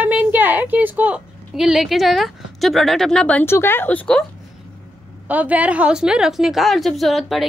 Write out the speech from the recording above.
Main क्या है कि इसको ये लेके जाएगा, जो प्रोडक्ट अपना बन चुका है उसको वेयर हाउस में रखने का, और जब ज़रूरत पड़ेगी।